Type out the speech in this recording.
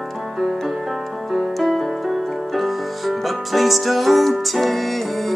But please don't take.